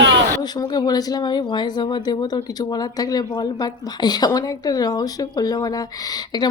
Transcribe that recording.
আমি সুমুকে বলেছিলাম আমি ভয়েস ওভার দেবো, তোর কিছু বলার থাকলে বল, বাট ভাই এমন একটা রহস্য করলো, মানে একটা।